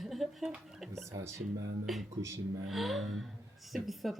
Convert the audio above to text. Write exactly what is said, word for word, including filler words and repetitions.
사십만 원, 구십만 원. 진짜 비싸다.